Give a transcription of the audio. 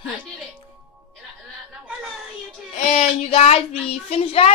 I did it. Hello, YouTube. And you guys, we finished that.